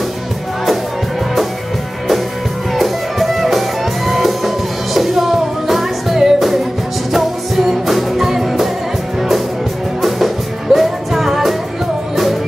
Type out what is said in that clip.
She don't like slavery, she don't sit and beg. When I'm tired and lonely.